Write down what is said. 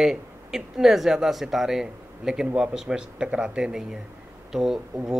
इतने ज़्यादा सितारे हैं लेकिन वो आपस में टकराते नहीं हैं, तो वो।